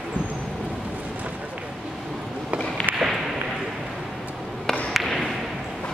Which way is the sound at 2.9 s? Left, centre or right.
Right.